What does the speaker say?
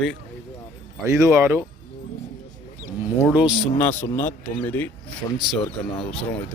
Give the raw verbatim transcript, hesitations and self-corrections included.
ఐదు ఆరు మూడు సున్నా సున్నా తొమ్మిది. ఫండ్స్ ఎవరికన్నా అవసరం అయితే.